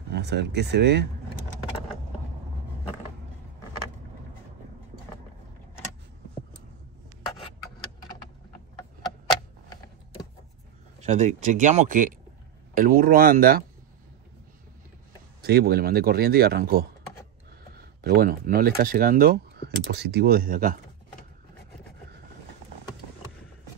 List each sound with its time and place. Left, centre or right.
0.1 s speech: right
11.0 s speech: right
15.4 s speech: right